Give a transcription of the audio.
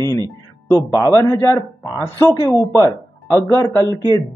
नहीं। तो 52,500 के ऊपर अगर कल के